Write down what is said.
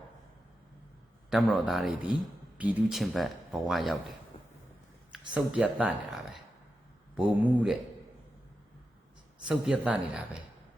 တပ်မတော်သားတွေဒီပြည်သူချင်းဘက်ဘဝရောက်တယ်။စုတ်ပြတ်သတ်နေတာပဲ။ဗိုလ်မှူးတဲ့စုတ်ပြတ်သတ်နေတာပဲ။